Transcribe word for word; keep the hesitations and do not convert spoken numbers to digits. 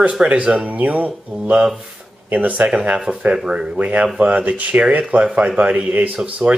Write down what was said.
First spread is a new love in the second half of February. We have uh, the Chariot clarified by the Ace of Swords.